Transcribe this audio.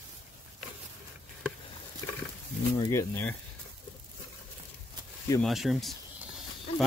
We're getting there. A few mushrooms.